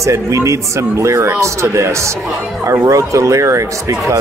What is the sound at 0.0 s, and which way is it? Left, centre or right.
Speech, right.